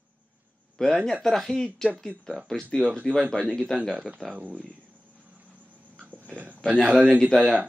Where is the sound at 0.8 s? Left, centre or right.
Centre.